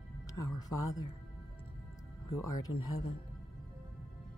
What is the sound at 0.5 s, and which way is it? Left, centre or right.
Speech, centre.